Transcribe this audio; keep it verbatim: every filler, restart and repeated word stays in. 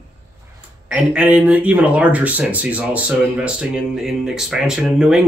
And, and in even a larger sense, he's also investing in, in expansion in New England.